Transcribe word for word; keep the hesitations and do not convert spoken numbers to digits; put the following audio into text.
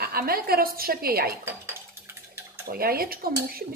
A Amelka roztrzepie jajko, bo jajeczko musi być.